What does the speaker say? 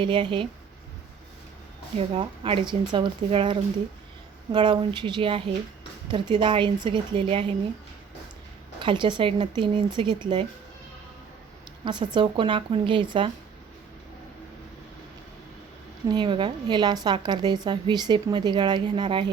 आहे. हे बघा, 2.5 इंचावरती गळा रुंदी, गळा उंची जी आहे तर ती 10 इंच घेतलेली आहे मी. खालच्या साईडनं 3 इंच घेतलं आहे. असा चौकोन आखून घ्यायचा आणि हे बघा, ह्याला असा आकार द्यायचा. व्ही शेपमध्ये गळा घेणार आहे.